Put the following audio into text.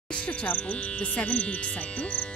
Mishra Chapu, the 7-beat cycle.